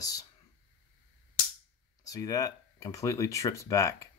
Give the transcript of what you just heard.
See that? Completely trips back.